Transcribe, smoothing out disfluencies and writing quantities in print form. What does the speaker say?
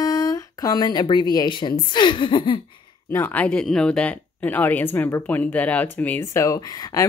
Common abbreviations. Now, I didn't know that. An audience member pointed that out to me, so I'm